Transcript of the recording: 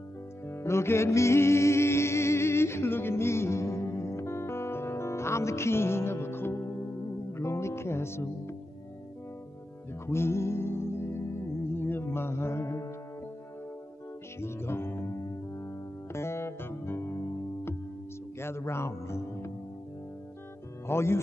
Look at me, look at me. I'm the king of a cold, lonely castle. The queen of my heart, she's gone. So gather round me, all you.